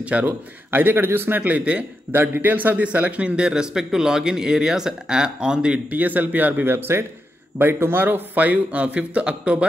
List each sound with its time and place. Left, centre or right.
0.0 s speech: right
0.3 s speech: right
1.4 s speech: right
2.3 s speech: right; by 5.8 s centre
5.9 s speech: right